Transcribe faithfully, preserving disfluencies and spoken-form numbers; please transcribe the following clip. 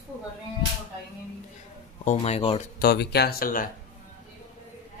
O my God, तो अभी क्या चल रहा है?